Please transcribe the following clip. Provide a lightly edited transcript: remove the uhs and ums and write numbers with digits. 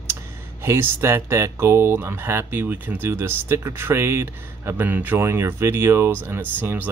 Hey, Stack That Gold, I'm happy we can do this sticker trade. I've been enjoying your videos and it seems